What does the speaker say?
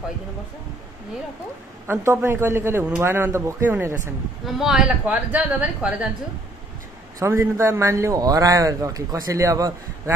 खुवाइदिनुपर्छ यहीँ रखो। अनि तपाईँ कहिले कहिले हुनु भएन भने त भोकै हुने रहेछ नि। म अहिले खुवाएर जहाँ जाँदा नि खुवाएर जान्छु। सम्झिनु त मानिलिउँ हरायो अरे रकी कसैले अब।